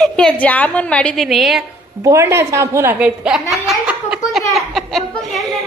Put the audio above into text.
ಜಾಮೂನ್ ಮಾಡಿದ್ದೀನಿ, ಬೋಂಡ ಜಾಮೂನ್ ಆಗೈತೆ. ನಾನು ಹೇಳ್ದೆ ಪಪ್ಪಂಗೆ, ಪಪ್ಪಂಗೆ ಹೇಳ್ದೆ.